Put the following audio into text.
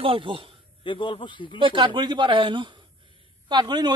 গল্প। এ গল্প শিখলি? এই কাঠগড়িতে পারা হয় না, কাঠগড়ি।